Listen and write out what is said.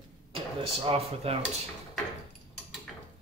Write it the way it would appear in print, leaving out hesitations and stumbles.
Get this off without.